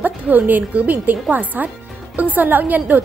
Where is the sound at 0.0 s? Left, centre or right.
Right.